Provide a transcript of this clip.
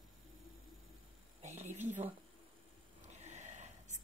Mais il est vivant.